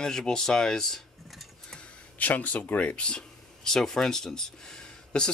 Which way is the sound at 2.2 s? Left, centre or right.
Left.